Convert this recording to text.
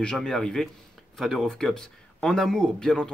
Jamais arrivé. Father of Cups. En amour, bien entendu.